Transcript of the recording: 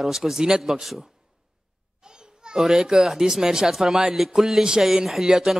उसको ज़ीनत बख्शो। और एक हदीस में इरशाद फरमाया, लिकुल्ली शैइन हिलियतुन।